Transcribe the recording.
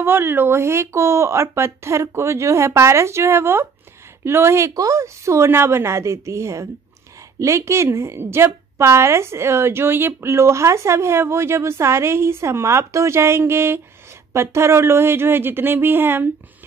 वो लोहे को और पत्थर को जो है, पारस जो है वो लोहे को सोना बना देती है। लेकिन जब पारस जो ये लोहा सब है वो जब सारे ही समाप्त हो जाएंगे, पत्थर और लोहे जो है जितने भी हैं,